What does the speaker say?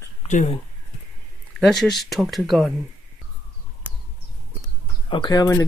Doing. Let's just talk to the garden. Okay, I'm in the